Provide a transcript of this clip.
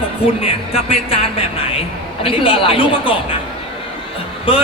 ของคุณเนี่ยจะเป็นจานแบบไหน อันนี้คืออะไร มีรูปประกอบนะ เบอร์